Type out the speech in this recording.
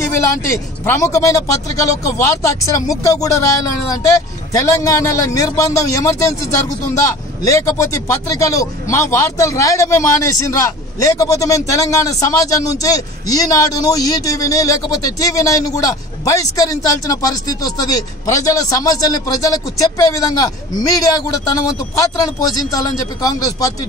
TV లాంటి ప్రముఖమైన పత్రికల యొక్క వార్త అక్షరం ముక్క కూడా రాయాలనేదంటే తెలంగాణలో నిర్బంధం, ఎమర్జెన్సీ జరుగుతుందా, లేకపోతే పత్రికలు మా వార్తలు రాయడమే మానేసిండ్రా, లేకపోతే మేము తెలంగాణ సమాజం నుంచి ఈనాడును, ఈటీవీని, లేకపోతే TV9 కూడా బహిష్కరించాల్సిన పరిస్థితి వస్తుంది. ప్రజల సమస్యల్ని ప్రజలకు చెప్పే విధంగా మీడియా కూడా తన వంతు పాత్రను పోషించాలని చెప్పి కాంగ్రెస్ పార్టీ.